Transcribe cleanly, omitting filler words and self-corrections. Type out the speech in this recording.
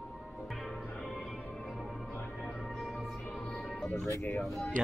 Other reggae on.